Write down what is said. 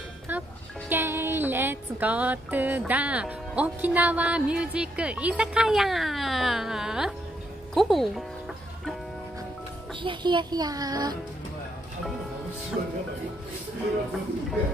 Okay, let's go to the Okinawa Music Izakaya. Go! Here, here, here.